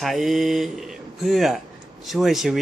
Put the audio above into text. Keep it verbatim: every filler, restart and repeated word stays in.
ช้ เพื่อช่วยชีวิต